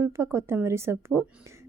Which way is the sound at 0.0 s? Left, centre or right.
Right.